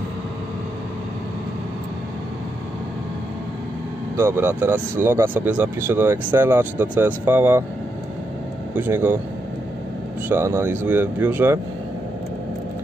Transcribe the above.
Dobra, teraz loga sobie zapiszę do Excela czy do CSV-a. Później go przeanalizuję w biurze.